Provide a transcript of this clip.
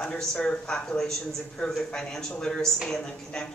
Underserved populations improve their financial literacy and then connect